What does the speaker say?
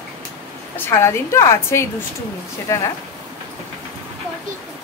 সারাদিন তো আছেই দুষ্টুমি, সেটা না।